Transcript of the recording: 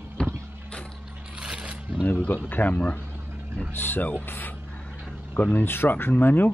And there we've got the camera itself. Got an instruction manual.